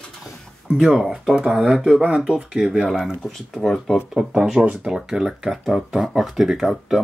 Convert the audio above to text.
Joo, täytyy vähän tutkia vielä ennen kuin sitten voi ottaa suositella kellekään tai ottaa aktiivikäyttöön.